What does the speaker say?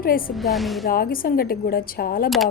రైస్కి కానీ రాగి సంగటికి కూడా చాలా బాగా.